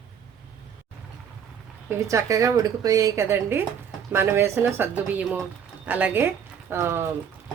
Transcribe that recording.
ఇవి చక్కగా ఉడికిపోయాయి కదండి. మనం వేసిన సగ్గుబియ్యము అలాగే.